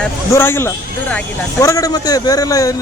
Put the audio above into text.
ದೂರ ಆಗಿಲ್ಲ? ದೂರ ಆಗಿಲ್ಲ. ಹೊರಗಡೆ ಮತ್ತೆ ಬೇರೆಲ್ಲ.